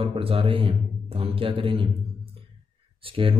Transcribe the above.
पर जा रहे हैं तो हम क्या करेंगे, स्क्वायर।